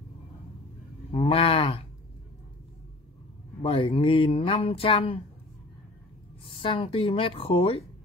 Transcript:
Mà 7.500 cm khối.